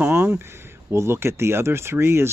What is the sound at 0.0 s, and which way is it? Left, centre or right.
Speech, right.